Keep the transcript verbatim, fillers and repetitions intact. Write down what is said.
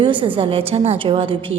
ရိုးစင်ဆက်လည်းချမ်းသာကြွယ်ဝသူဖြစ်။